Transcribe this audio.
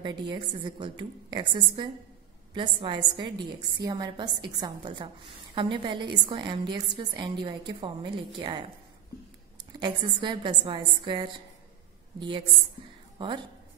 By dx is equal to x square plus y square dx। ये हमारे पास example था। हमने पहले इसको m dx plus n dy के फॉर्म में लेके आया, x square plus y square dx और।